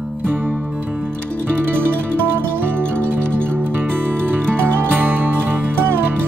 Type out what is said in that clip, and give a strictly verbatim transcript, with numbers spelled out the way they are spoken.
(no speech)